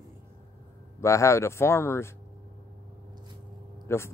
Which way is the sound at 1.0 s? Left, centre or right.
Centre.